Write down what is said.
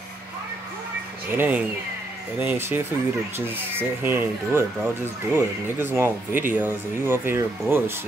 It ain't shit for you to just sit here and do it, bro. Just do it. Niggas want videos and you over here bullshit.